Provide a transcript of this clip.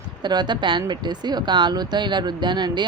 తర్వాత ప్యాన్ పెట్టేసి ఒక ఆలుతో ఇలా రుద్దానండి.